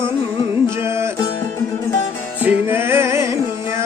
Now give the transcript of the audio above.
Sinemi.